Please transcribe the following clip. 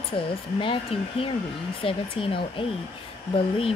Matthew Henry, 1708, believed.